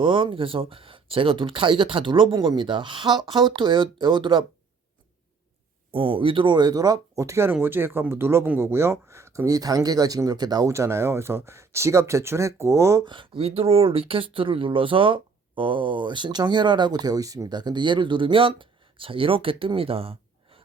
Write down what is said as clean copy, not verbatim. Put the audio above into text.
그래서 제가 다 이거 다 눌러본 겁니다. How to airdrop, withdraw airdrop 어떻게 하는 거지? 해서 한번 눌러본 거고요. 그럼 이 단계가 지금 이렇게 나오잖아요. 그래서 지갑 제출했고 withdraw request를 눌러서 신청해라라고 되어 있습니다. 근데 얘를 누르면 자, 이렇게 뜹니다.